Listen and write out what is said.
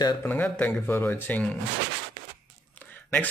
Share பண்ணுங்கள். Thank you for வாட்சிங். Next.